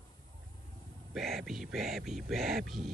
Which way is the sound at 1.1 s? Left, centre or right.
Centre.